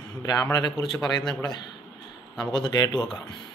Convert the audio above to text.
ബ്രാഹ്മണരെ കുറിച്ച് പറയുന്ന കൂടെ നമുക്കൊന്ന് കേട്ടു നോക്കാം.